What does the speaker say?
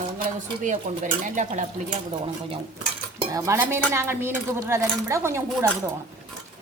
உங்களுக்கு சுவையை கொண்டு வரும். நல்ல பழப்புளியாக விடணும். கொஞ்சம் வளமையில் நாங்கள் மீனுக்கு விடுறதை விட கொஞ்சம் கூட விடணும்.